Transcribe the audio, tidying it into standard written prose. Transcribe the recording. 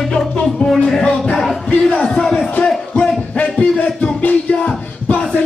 Yo tus muletas. Okay, mira, ¿sabes qué, güey? El pibe te humilla. Pase.